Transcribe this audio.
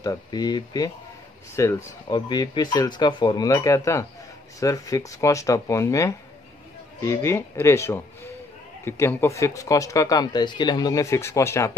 था? BEP sales. और BEP sales का फॉर्मूला क्या था sir? Fix cost upon में पीवी रेशो, क्योंकि हमको फिक्स कॉस्ट का काम था, इसके लिए हम लोग ने फिक्स कॉस्ट यहाँ पे।